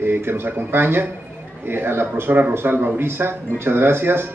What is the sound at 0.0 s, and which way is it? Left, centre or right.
A man's voice, right.